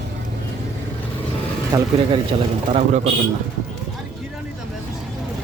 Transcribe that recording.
খেয়াল করে গাড়ি চালাবেন, তাড়াহুড়ো করবেন না।